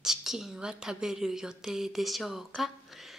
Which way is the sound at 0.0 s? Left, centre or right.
Centre.